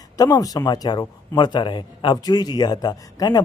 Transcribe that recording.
તમામ સમાચારો મળતા રહે. આપ જોઈ રહ્યા હતા કાના.